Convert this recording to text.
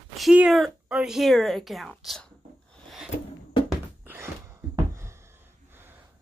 Here or here it counts.